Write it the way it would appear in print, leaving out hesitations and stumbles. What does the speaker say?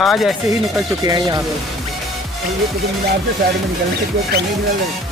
आज ऐसे ही निकल चुके हैं यहाँ से। और ये कुतुब मीनार से साइड में निकलने के ऊपर नहीं निकल रहे।